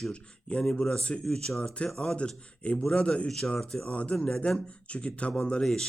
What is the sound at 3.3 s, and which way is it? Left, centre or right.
Speech, centre.